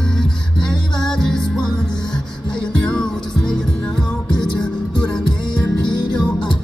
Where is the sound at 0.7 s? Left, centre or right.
Centre.